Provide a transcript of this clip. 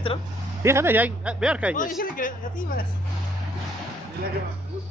Fíjate, ya ve Arcaines. Oye, recreativas.